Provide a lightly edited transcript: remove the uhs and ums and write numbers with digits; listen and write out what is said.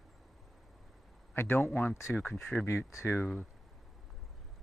I don't want to contribute to